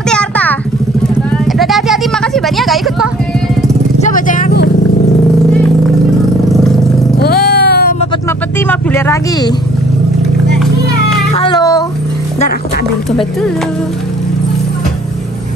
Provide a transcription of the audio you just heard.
Hati Arta. Berarti hati-hati, makasih banyak gak ikut kok. Coba cek aku. Oh, mepet-mepeti mobilnya lagi. Halo. Ntar aku ambil dompet dulu.